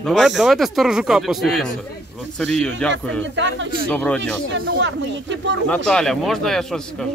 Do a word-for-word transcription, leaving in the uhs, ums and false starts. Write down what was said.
Давайте, давайте Сторожука послухаємо. Дивіться, от Сергію, дякую. Доброго дня. Норми, які порушені. Наталя, можна я щось скажу?